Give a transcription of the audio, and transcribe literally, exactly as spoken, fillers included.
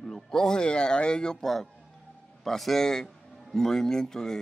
Lo coge a ellos para pa hacer movimiento de.